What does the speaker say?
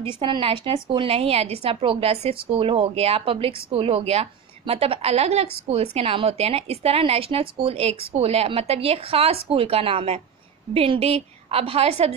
जिस तरह national school नहीं है, जिस तरह प्रोग्रेसिव स्कूल हो गया, पब्लिक स्कूल हो गया, मतलब अलग अलग स्कूल्स के नाम होते हैं ना, इस तरह नेशनल स्कूल एक स्कूल है, मतलब ये ख़ास स्कूल का नाम है। भिंडी, अब हर सब्ज़ी।